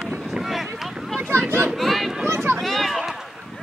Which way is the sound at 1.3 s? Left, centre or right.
Right.